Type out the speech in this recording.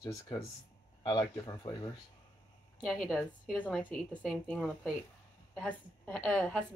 Just because I like different flavors. Yeah, he does. He doesn't like to eat the same thing on the plate. It has to